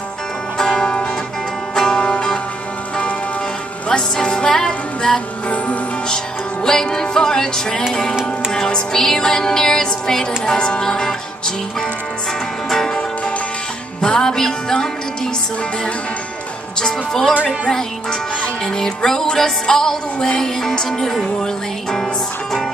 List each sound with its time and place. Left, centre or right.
0.6 s music: centre
3.9 s music: centre
12.6 s music: centre
14.0 s music: centre
16.8 s music: centre
18.8 s music: centre